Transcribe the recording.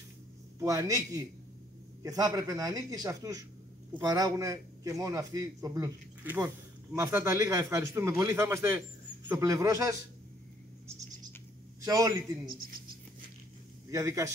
Που ανήκει και θα έπρεπε να ανήκει σε αυτούς που παράγουν και μόνο αυτοί τον πλούτο. Λοιπόν, με αυτά τα λίγα ευχαριστούμε πολύ. Θα είμαστε στο πλευρό σας σε όλη την διαδικασία.